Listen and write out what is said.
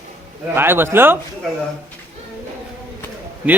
काय बसलो?